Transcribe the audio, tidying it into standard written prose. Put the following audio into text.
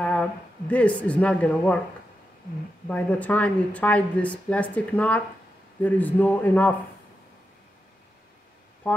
This is not gonna work. By the time you tie this plastic knot, there is no enough part.